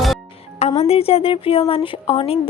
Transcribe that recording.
আমাদের যাদের প্রিয় মানুষ অনেক।